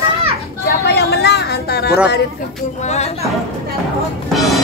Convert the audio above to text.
Siapa yang menang antara Barito Kusuma?